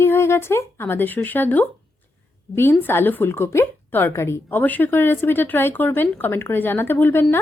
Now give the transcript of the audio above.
হয়ে গেছে আমাদের সুস্বাদু বিনস আলু ফুলকপির তরকারি। অবশ্যই করে রেসিপিটা ট্রাই করবেন, কমেন্ট করে জানাতে ভুলবেন না।